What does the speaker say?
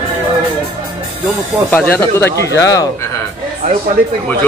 Rapaziada toda aqui já, ó. Aí eu falei pra ele.